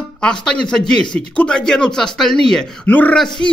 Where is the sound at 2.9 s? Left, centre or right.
Left.